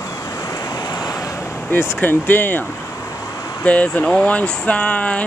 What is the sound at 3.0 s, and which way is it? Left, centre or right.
Vehicle, left.